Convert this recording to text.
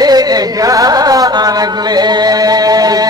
كان.